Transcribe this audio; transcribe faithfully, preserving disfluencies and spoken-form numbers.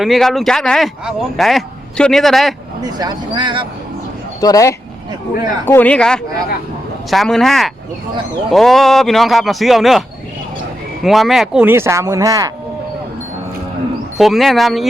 ตรงนี้ครับลุงจักรไหน ครับผม ไหนชุดนี้ตัวไหน นี่สามสิบห้าครับ ตัวไหน นี่คู่นี้ กู้นี้กะสามหมื่นห้า โอ้พี่น้องครับมาซื้อเอาเนอะงัวแม่กู้นี้สามหมื่นห้าผมแนะนำอย่าง